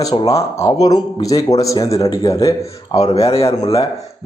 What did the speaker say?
சொல்லலாம். அவரும் விஜய் கூட சேர்ந்து நடிக்கிறாரு. அவர் வேற யாரும் இல்லை.